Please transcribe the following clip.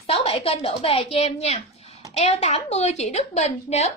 6-7 cân đổ về cho em nha. Eo 80 chị Đức Bình, nếu.